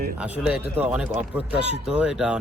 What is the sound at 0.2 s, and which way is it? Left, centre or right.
Speech, centre.